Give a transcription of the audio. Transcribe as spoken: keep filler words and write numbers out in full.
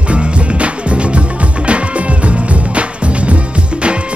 (no speech)